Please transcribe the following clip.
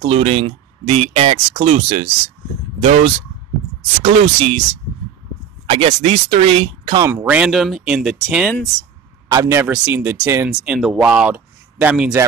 Including the exclusives. Those exclusives. I guess these three come random in the tins. I've never seen the tins in the wild. That means that